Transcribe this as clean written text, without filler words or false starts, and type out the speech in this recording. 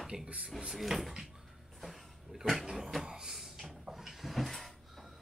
キングすごすぎるな。追いかけてます。